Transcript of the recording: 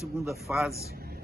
Segunda fase.